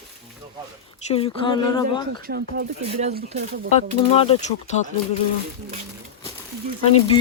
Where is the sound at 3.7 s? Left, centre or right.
Centre.